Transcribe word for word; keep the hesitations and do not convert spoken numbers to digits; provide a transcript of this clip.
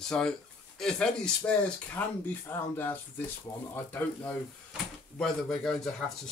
So if any spares can be found out of this one, I don't know whether we're going to have to